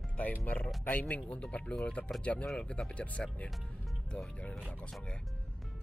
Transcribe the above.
Timing untuk 40 km per jamnya, lalu kita pencet setnya. Tuh, jalan agak kosong ya.